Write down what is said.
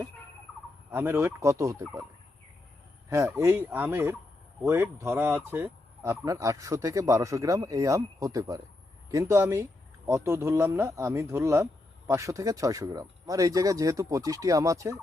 আমের ওয়েট কত হতে পারে? হ্যাঁ, এই আমের ওয়েট ধরা আছে আপনার 800 থেকে 1200 গ্রাম এই আম হতে পারে, কিন্তু আমি অত ধরলাম না, আমি ধরলাম 500 থেকে 600 গ্রাম। আমার এই জায়গায় যেহেতু 25টি আম আছে,